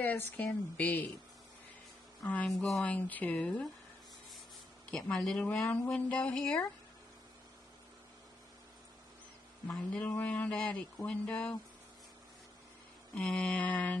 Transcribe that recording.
As can be. I'm going to get my little round window here, my little round attic window, and